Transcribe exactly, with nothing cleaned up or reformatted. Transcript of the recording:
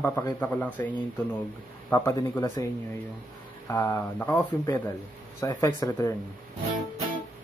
Papakita ko lang sa inyo yung tunog. Papadinig ko lang sa inyo yung uh, naka-off yung pedal sa effects return.